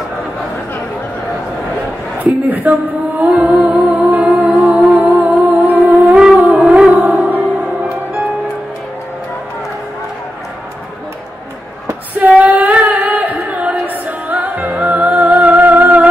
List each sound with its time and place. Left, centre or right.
2.1 s speech: right
3.3 s music: right
4.5 s music: centre
6.1 s music: centre
6.4 s music: right
12.4 s female singing: right
12.7 s music: right